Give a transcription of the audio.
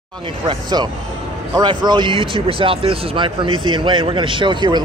Wrong and correct. So, all right, for all you YouTubers out there, this is my Promethean Way, and we're going to show here with